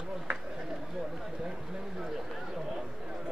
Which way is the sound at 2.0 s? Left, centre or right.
Centre.